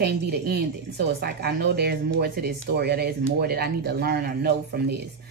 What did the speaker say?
Can't be the ending. So it's like, I know there's more to this story, or there's more that I need to learn or know from this.